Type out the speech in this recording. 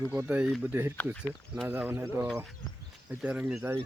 તો એ બધું હિરકું જ છે. ના જવાનું તો અત્યારે અમે જઈએ.